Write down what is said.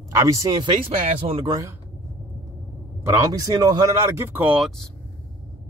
I be seeing face masks on the ground, but I don't be seeing no $100 gift cards.